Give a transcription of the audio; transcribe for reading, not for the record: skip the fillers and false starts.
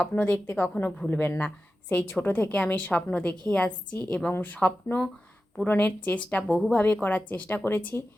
স্বপ্ন দেখতে কখনো ভুলবেন না। সেই ছোটো থেকে আমি স্বপ্ন দেখেই আসছি এবং স্বপ্ন পূরণের চেষ্টা বহুভাবে করার চেষ্টা করেছি।